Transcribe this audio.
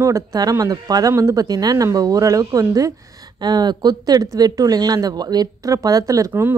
தரம், அந்த பதம் வந்து பார்த்திங்கன்னா நம்ம ஓரளவுக்கு வந்து கொத்து எடுத்து வெட்டும் இல்லைங்களா, அந்த வெட்டுற பதத்தில் இருக்கணும்.